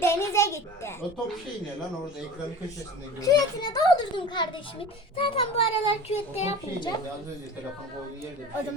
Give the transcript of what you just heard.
Denize gitti. O top şey ne lan orada ekranın köşesinde görünüyor. Küvetine doldurdum kardeşimin. Zaten bu aralar küvette O top şey yapmayacağım. neydi? Az önce telefon koyduğu yerde bir şey. O zaman.